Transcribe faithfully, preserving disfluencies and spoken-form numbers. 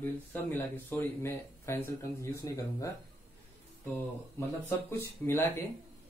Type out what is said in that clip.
सब मिला के, सॉरी मैं financial terms use नहीं करूंगा, तो मतलब सब कुछ मिला के।